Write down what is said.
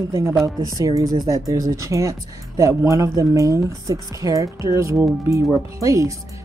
Thing about this series is that there's a chance that one of the main six characters will be replaced.